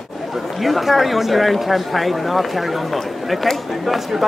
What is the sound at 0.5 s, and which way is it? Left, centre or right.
Speech, centre.